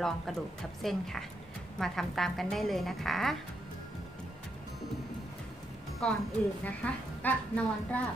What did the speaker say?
รองกระดูกทับเส้นค่ะ มาทำตามกันได้เลยนะคะ ก่อนอื่นนะคะ ก็นอนราบ